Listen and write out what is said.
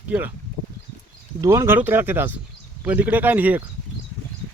केळं दोन घड उतरायला लागतात आज, पलीकडे काय आणि हे एक.